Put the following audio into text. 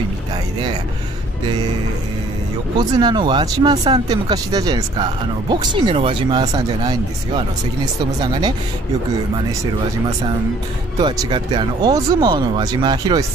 みたいで、で、横綱の輪島さんって昔いたじゃないですか。ボクシングの輪島さんじゃないんですよ。関根勤さんがね、よく真似してる輪島さんとは違って、大相撲の輪島博。